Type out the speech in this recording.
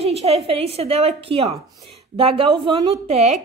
Gente, a referência dela aqui, ó, da Galvanotec.